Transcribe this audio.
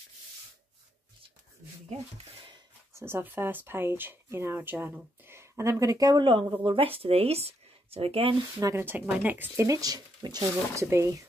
There we go. So that's our first page in our journal. And then I'm going to go along with all the rest of these. So again, I'm now going to take my next image, which I want to be